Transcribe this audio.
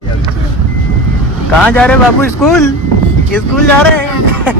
कहाँ जा रहे बाबू? स्कूल? स्कूल जा रहे हैं।